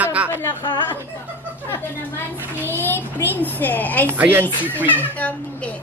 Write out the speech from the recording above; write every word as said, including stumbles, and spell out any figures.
Palaka. Ito naman si Prince. Ay, si Ayan si Prince. Ito, hindi.